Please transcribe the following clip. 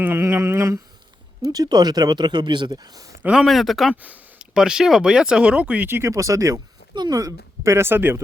Ну, ці теж треба трохи обрізати. Вона в мене така паршива, бо я цього року її тільки посадив. Ну, пересадив.